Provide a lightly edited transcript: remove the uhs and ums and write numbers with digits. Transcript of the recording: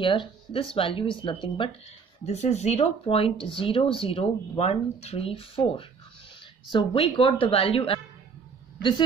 Here this value is nothing but this is 0.00134. So we got the value. This